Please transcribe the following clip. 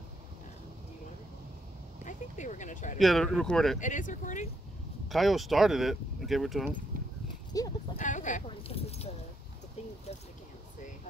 I think they were going to try to Yeah, record it. It is recording? Kayo started it and gave it to him. Yeah, it looks like it's Oh, okay. recording because it's the thing I can't see.